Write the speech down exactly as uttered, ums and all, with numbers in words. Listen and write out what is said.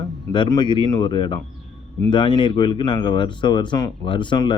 தர்மகிரின்னு ஒரு இடம். இந்த ஆஞ்சநேயர் கோயிலுக்கு நாங்கள் வருஷம் வருஷம் வருஷம் இல்லை.